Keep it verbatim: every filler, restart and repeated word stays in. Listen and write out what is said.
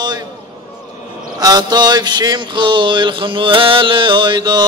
הטוב שמחו ילכנו אלה.